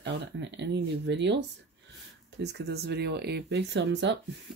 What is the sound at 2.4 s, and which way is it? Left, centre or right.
Speech, right.